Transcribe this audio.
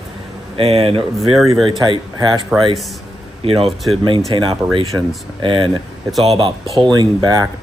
And very, very tight hash price, you know, to maintain operations. And it's all about pulling back.